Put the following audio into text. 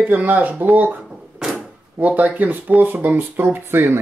Лепим наш блок вот таким способом струбцины.